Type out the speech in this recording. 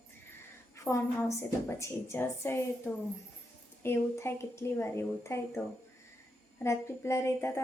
Phone આવશે તો પછી જશે. તો એવું થાય, કેટલી વાર એવું થાય. તો રાજપીપળા રહેતા હતા.